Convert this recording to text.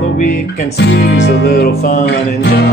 The week and squeeze a little fun and.